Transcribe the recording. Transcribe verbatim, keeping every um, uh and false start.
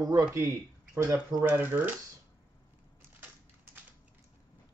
Rookie for the Predators.